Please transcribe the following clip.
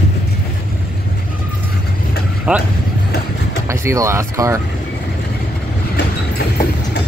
What? I see the last car.